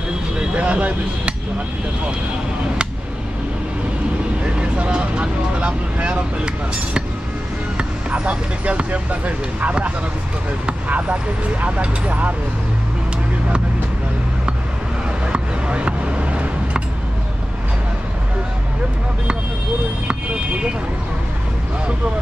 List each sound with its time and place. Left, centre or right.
0.6 s speech: right
4.5 s speech: right
8.1 s speech: right
15.2 s a sound: right